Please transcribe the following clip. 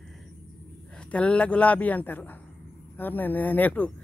తెల్ల గులాబీ అంటారు. నేను.